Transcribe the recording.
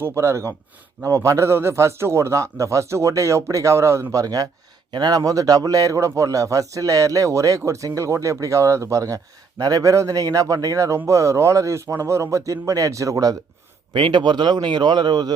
சூப்பராக இருக்கும். நம்ம பண்ணுறது வந்து ஃபஸ்ட்டு கோட் தான். இந்த ஃபஸ்ட்டு கோட்டே எப்படி கவர் ஆகுதுன்னு பாருங்கள். ஏன்னா நம்ம வந்து டபுள் லேயர் கூட போடல. ஃபஸ்ட்டு லேயர்லேயே ஒரே கோட், சிங்கிள் கோட்லேயே எப்படி கவர் ஆகுது பாருங்கள். நிறைய பேர் வந்து நீங்கள் என்ன பண்ணுறீங்கன்னா, ரொம்ப ரோலர் யூஸ் பண்ணும்போது ரொம்ப தின் பண்ணி அடிச்சிடக்கூடாது. பெயிண்ட்டை பொறுத்தளவுக்கு நீங்கள் ரோலர்.